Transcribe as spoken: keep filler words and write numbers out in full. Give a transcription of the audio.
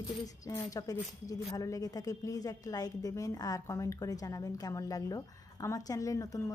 চপের রেসিপি যদি ভালো লেগে থাকে প্লিজ একটা লাইক দেবেন আর কমেন্ট করে জানাবেন কেমন লাগলো। আমার চ্যানেলে নতুন।